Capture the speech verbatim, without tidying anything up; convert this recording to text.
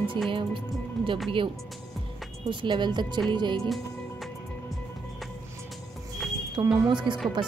है उस जब ये उस लेवल तक चली जाएगी। तो मोमोज़ किसको पसंद?